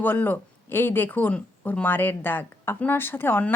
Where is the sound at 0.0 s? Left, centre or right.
Left.